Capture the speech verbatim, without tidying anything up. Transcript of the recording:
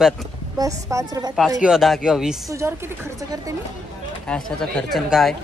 बस पाच रुपयात. पाच किंवा दहा किंवा वीस. तुझ्यावर किती खर्च करते मी. कशाचा खर्च न काय.